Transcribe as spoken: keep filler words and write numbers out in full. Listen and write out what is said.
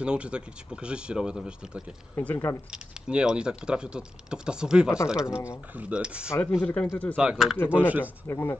Nauczyć tak jak ci pokerzyści robią, to wiesz, to takie. Między rękami. Nie, oni tak potrafią to, to wtasowywać. Tak, A tak, tak, no, no. Kurde. Ale między rękami to, to jest jak Tak, to- to- to już jest- moneta, jak moneta.